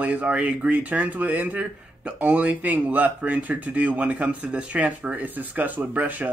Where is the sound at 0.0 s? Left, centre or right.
Right.